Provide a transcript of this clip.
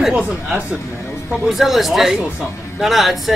It wasn't acid, man. It was probably LSD or something. No, it